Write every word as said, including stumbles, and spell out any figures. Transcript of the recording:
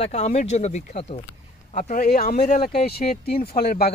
এলাকা আমের জন্য বিখ্যাত। আপনারা এই আমের এলাকায় এসে তিন ফলের বাগান।